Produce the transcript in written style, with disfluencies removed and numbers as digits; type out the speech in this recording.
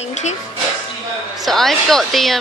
Thank you. So I've got the